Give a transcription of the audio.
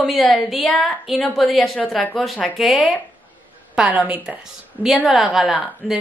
Comida del día y no podría ser otra cosa que palomitas. Viendo la gala de